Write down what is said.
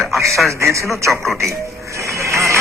আশ্বাস দিয়েছিল চক্রটি।